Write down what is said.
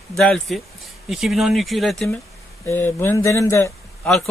Delphi 2012 üretimi. Bunun benim de arka